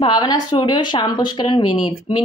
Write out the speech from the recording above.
Bhavana studio, Shyam Pushkaran, Vineeth.